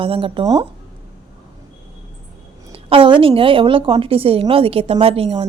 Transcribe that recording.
வதங்கட்டும். அதாவது நீங்கள் எவ்வளோ குவான்டிட்டி செய்கிறீங்களோ அதுக்கேற்ற மாதிரி நீங்கள் வந்து.